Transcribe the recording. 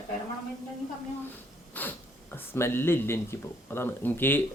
സ്മെല്ലില്ല എനിക്കിപ്പോൾ. അതാണ് എനിക്ക്.